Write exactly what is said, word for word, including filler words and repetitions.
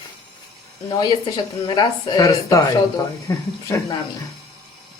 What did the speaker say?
No, jesteś o ten raz e, do First time, przodu tak? przed nami.